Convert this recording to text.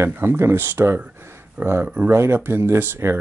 And I'm going to start right up in this area.